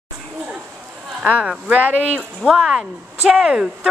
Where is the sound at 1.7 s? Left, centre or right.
Right.